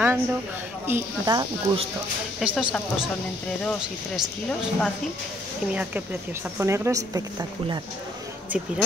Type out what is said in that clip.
Y da gusto. Estos sapos son entre 2 y 3 kilos, fácil. Y mirad qué precioso, sapo negro espectacular. Chipirón.